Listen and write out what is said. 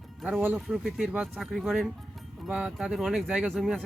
যারা অলস প্রকৃতির বা চাকরি করেন বা তাদের অনেক জায়গা জমি আছে।